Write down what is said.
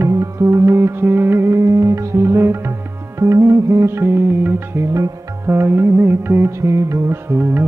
তুমি চেয়েছিলে, তুমি হেসেছিলে, তাই মেতেছে বসুন্ধরা।